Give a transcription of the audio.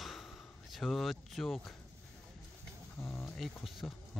저쪽 A 코스.